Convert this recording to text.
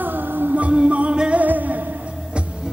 One morning.